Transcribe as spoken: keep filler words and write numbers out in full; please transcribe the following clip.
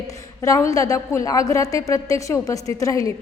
राहुलदादा कुल आग्रा ते प्रत्यक्ष उपस्थित राहिले.